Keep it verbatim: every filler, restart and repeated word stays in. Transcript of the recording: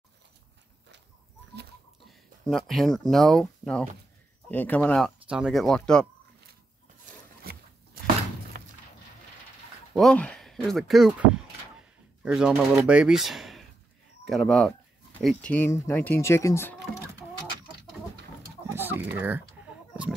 No, Hen no, no. He ain't coming out. It's time to get locked up. Well, here's the coop. Here's all my little babies. Got about eighteen, nineteen chickens. Let's see here. There's Miss